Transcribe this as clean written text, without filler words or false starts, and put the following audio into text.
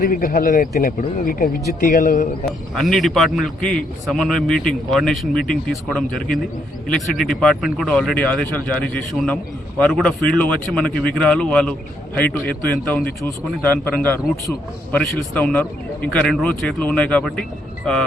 విగ్రహాలు ఎత్తినప్పుడు విద్యుత్ తీగలు అన్ని డిపార్ట్మెంట్కి సమన్వయ meeting, coordination meeting తీసుకోవడం జరిగింది. ఎలక్ట్రిసిటీ డిపార్ట్మెంట్ కూడా ఆల్రెడీ ఆదేశాలు జారీ చేసి ఉన్నాము. వారు కూడా ఫీల్డ్లో వచ్చి మనకి విగ్రహాలు వాళ్ళు హైట్ ఎత్తు ఎంత ఉంది చూసుకొని దాని పరంగా రూట్స్ పరిశీలిస్తూ ఉన్నారు. ఇంకా 2 రోజులు చేతిలో ఉన్నాయి కాబట్టి.